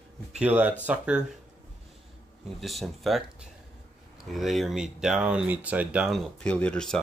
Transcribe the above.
You peel that sucker, you disinfect, you lay your meat down, meat side down, we'll peel the other side.